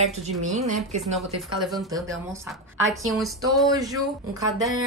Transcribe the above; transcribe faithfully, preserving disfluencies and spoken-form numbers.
Perto de mim, né? Porque senão eu vou ter que ficar levantando, é um saco. Aqui um estojo, um caderno.